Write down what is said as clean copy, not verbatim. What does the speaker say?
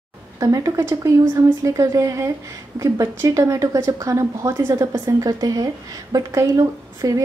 Tomato ketchup का use हम इसलिए कर रहे हैं क्योंकि बच्चे टमाटो केचप खाना बहुत ही ज़्यादा पसंद करते हैं, बट कई लोग फिर भी।